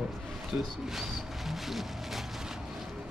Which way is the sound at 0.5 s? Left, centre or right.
Right.